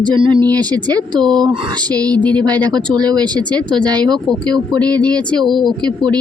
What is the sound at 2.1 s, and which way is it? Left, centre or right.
Speech, centre.